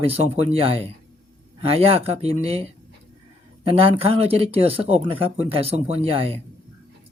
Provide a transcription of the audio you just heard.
เป็นทรงพลใหญ่ หายากครับพิมพ์นี้ นานๆครั้งเราจะได้เจอสักองค์นะครับขุนแผนทรงพลใหญ่